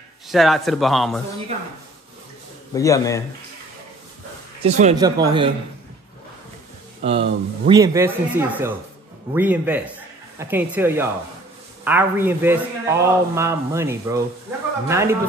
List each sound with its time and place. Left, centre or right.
0.3 s speech: centre
2.7 s a man's voice: centre
4.6 s a man's voice: centre
7.0 s a man's voice: centre